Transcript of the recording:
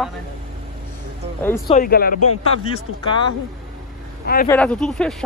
É isso aí, galera. Bom, tá visto o carro. Ah, é verdade, tá tudo fechado.